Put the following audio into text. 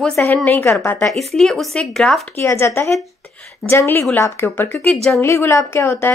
वो सहन नहीं कर पाता, इसलिए उसे ग्राफ्ट किया जाता है जंगली गुलाब के ऊपर, क्योंकि जंगली गुलाब क्या होता है?